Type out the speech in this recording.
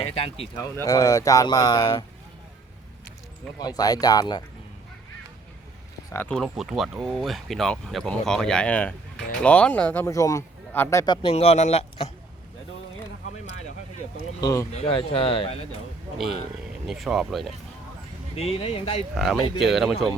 อาจารย์จิตเขาเนื้อ เออจานมา เนื้อพลอย ต้องสายจานนะ สาธุหลวงปู่ทวดโอ้ยพี่น้องเดี๋ยวผมขอขยายเออร้อนนะท่านผู้ชมอัดได้แป๊บหนึ่งก็นั่นแหละ เดี๋ยวดูตรงนี้ถ้าเขาไม่มาเดี๋ยวค่อยขยับตรงร่ม อืมใช่ใช่ ไปแล้วเดี๋ยว นี่ชอบเลยเนี่ย ดีนะยังได้ หาไม่เจอท่านผู้ชม